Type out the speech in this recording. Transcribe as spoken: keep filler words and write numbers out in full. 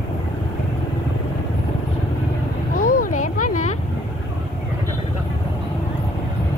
Ú, đẹp quá nè.